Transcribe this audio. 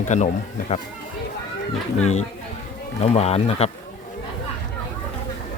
ขนมนะครับ มี น้ำหวานนะครับ